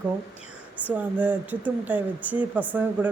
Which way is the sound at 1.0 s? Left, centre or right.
Centre.